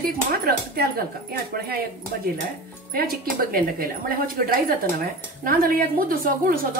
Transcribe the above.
मात्र तेल घालका. ह्या पळय ह्या एक भाजीला ह्या चिक्की बगलेन दाखयला म्हळ्यार हो चिक्की ड्राय जाता न्हय, ना जाल्यार एक मुद्दो गुळसो.